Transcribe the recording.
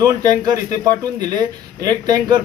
दोन टँकर इथे पाठवून दिले. एक टँकर.